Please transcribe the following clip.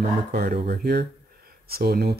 Memory card over here. So no.